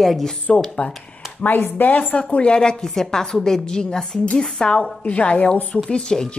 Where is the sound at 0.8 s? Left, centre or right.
Left.